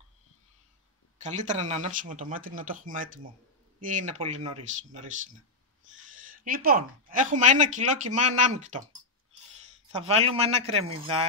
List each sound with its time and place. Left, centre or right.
1.1 s speech: centre
9.9 s a man's voice: centre